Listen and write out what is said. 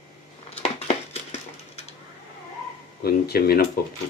కొంచెం మినపప్పు.